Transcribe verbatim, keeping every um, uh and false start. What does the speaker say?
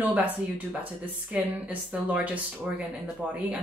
Know better, you do better. The skin is the largest organ in the body.